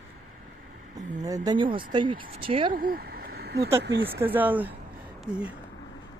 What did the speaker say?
До нього стають в чергу. Ну, так мені сказали. І